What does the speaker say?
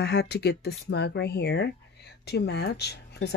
I had to get this mug right here to match because